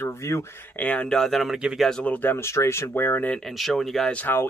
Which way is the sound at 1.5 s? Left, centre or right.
Centre.